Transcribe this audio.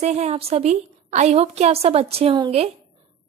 हैं आप सभी? I hope कि आप सब अच्छे होंगे।